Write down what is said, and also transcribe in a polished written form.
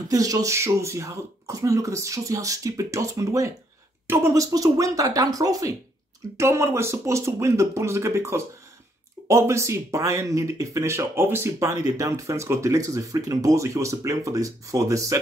This just shows you how, because when you look at this, it shows you how stupid Dortmund were. Dortmund was supposed to win that damn trophy. Dortmund was supposed to win the Bundesliga because obviously Bayern needed a finisher. Obviously Bayern needed a damn defense because De Ligt was a freaking bozo. He was to blame for the